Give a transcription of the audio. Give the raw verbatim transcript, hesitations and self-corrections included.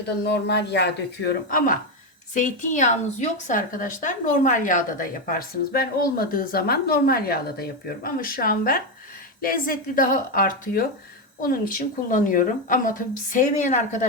Da normal yağ döküyorum ama zeytinyağınız yoksa arkadaşlar normal yağda da yaparsınız. Ben olmadığı zaman normal yağla da yapıyorum ama şu an ben lezzetli daha artıyor. Onun için kullanıyorum. Ama tabii sevmeyen arkadaşlar.